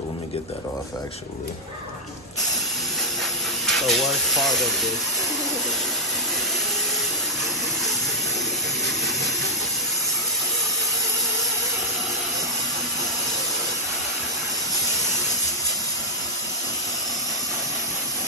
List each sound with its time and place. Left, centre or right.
3.6 s speech: centre